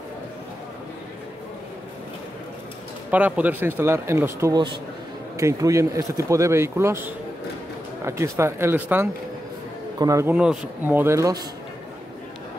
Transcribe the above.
Para poderse instalar en los tubos que incluyen este tipo de vehículos. Aquí está el stand con algunos modelos.